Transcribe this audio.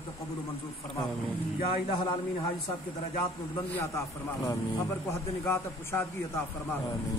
कबूल मंजूर फरमा। या इलाहुल आलमीन हाजी साहब के दर्जात में बुलंदी अता फरमा, कब्र को हद निगाह तक कुशादगी अता फरमा।